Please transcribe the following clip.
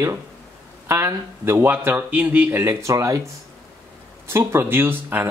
And the water in the electrolytes to produce an